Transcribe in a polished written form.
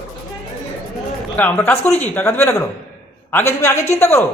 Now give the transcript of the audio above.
আমরা কাজ করেছি, টাকা দেবে না কেন? আগে তুমি আগে চিন্তা করো।